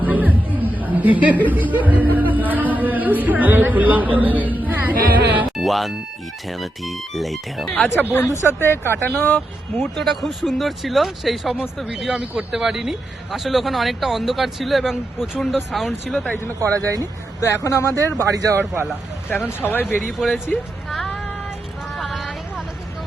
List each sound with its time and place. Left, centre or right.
0.0 s chatter: right
0.8 s a sound: right
1.5 s a woman's voice: right
5.5 s speech: centre
8.4 s speech: left
9.8 s speech: centre
12.5 s speech: centre
16.6 s speech: right
17.4 s speech: left
18.2 s speech: right
19.3 s speech: left
20.0 s speech: centre
21.9 s vehicle: centre